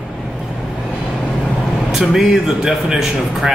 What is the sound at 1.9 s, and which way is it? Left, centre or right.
Speech, centre.